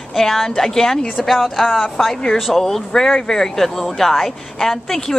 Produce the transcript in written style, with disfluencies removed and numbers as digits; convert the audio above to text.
And again, he's about 5 years old. Very, very good little guy. And thank you.